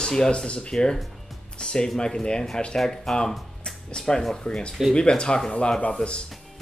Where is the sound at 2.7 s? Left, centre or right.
Centre.